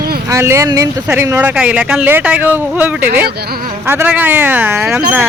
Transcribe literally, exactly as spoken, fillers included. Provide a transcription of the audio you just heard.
ಅಲ್ಲೇನು ನಿಂತು ಸರಿಗೆ ನೋಡೋಕ್ಕಾಗಿಲ್ಲ, ಯಾಕಂದ್ರೆ ಲೇಟಾಗಿ ಹೋಗಿ ಹೋಗ್ಬಿಟ್ಟಿವಿ. ಅದ್ರಾಗ ನಮ್ಮ.